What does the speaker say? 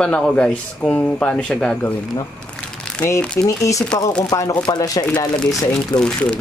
Ako guys kung paano siya gagawin, no? May iniisip ako kung paano ko pala siya ilalagay sa enclosure.